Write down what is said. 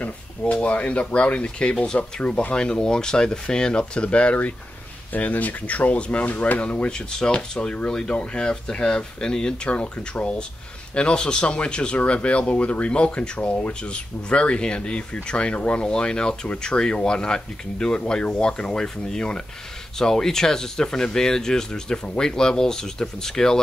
We'll end up routing the cables up through behind and alongside the fan up to the battery, and then the control is mounted right on the winch itself, so you really don't have to have any internal controls. And also some winches are available with a remote control, which is very handy if you're trying to run a line out to a tree or whatnot. You can do it while you're walking away from the unit. So each has its different advantages. There's different weight levels, there's different scale